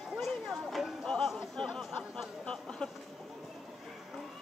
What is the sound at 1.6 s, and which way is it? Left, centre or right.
Chatter, centre.